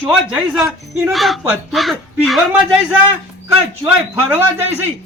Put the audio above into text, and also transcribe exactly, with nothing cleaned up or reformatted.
ચો જઈશ એનો તો પત્તો જ નહીં. પિયરમાં જઈશ કે ચોય ફરવા જઈશ.